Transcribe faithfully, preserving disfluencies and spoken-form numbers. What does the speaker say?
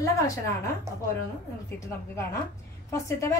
നല്ല കളക്ഷനാണ്. അപ്പോൾ ഓരോന്ന് നിർത്തിയിട്ട് നമുക്ക് കാണാം. ഫസ്റ്റത്തെ.